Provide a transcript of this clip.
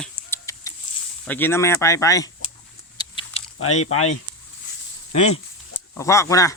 ไปกินนะแม่ไปไป ไปไป นี่ เอาคอกคุณนะ